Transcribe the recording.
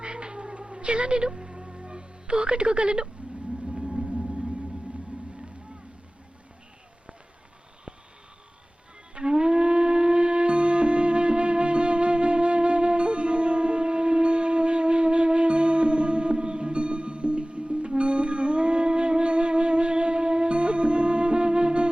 ఎలా నేను పోగొట్టుకోగలను?